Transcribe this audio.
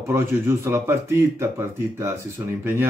Approccio giusto alla partita si sono impegnati.